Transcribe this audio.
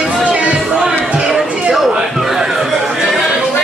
Chad Moore, table 2.